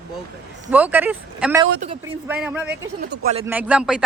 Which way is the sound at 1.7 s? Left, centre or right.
Centre.